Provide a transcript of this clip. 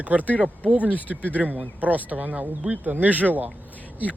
Квартира повністю під ремонт, просто вона убита, не жила. І